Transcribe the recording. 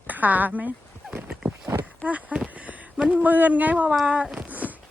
ขาไหม มันมืนไงเพราะว่า